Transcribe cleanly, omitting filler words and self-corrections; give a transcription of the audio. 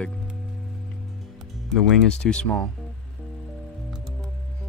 The wing is too small.